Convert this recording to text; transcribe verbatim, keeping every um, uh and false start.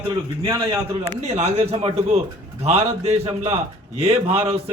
విజ్ఞాన యాత్రలు అన్నీ నాకు తెలిసిన మట్టుకు భారతదేశంలో ఏ భారత.